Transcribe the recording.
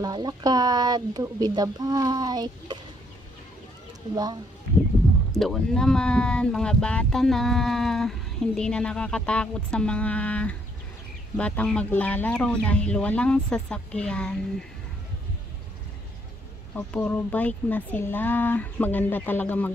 Lalakad with the bike. Diba? Doon naman, mga bata na, hindi na nakakatakot sa mga batang maglalaro dahil walang sasakyan. O puro bike na sila. Maganda talaga.